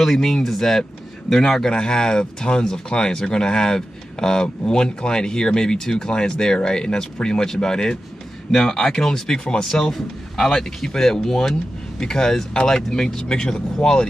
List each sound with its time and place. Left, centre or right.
0.0 s speech: centre; by 14.0 s left